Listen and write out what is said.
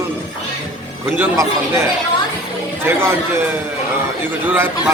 건전 마카인데 제가 이제 이거 뉴라이프.